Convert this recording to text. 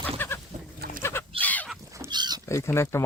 এইখানে একটা।